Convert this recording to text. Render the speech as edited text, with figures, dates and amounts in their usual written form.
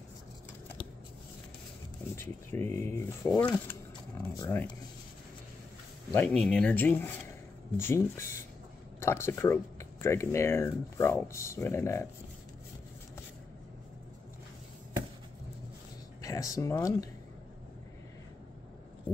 1, 2, 3, 4. All right. Lightning Energy, Jinx, Toxicroak, Dragonair, Ralts, Venonat, Passimon.